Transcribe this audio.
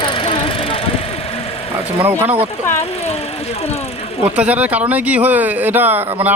আচ্ছা, মানে ওখানে পার হয়ে আসতো না। অত্যাচারের কারণে কি হয়ে এটা মানে?